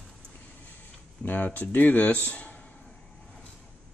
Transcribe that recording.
Now to do this,